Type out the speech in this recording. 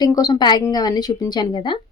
కోసం ప్యాకింగ్ అవన్నీ చూపించాను కదా.